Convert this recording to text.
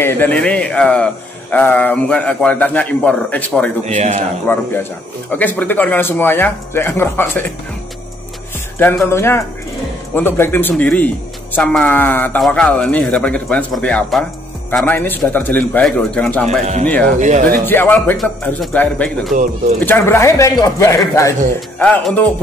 Dan ini mungkin kualitasnya impor ekspor itu bisnisnya luar biasa. Oke, seperti itu kawan-kawan semuanya, saya ngerokok. Dan tentunya untuk Black Team sendiri sama Tawakal ini harapan kedepannya seperti apa? Karena ini sudah terjalin baik loh, jangan sampai gini ya. Oh, iya. Jadi di awal baik tetap harus berakhir baik gitu. Betul, betul. Jangan berakhir deh, kok berakhir baik. Untuk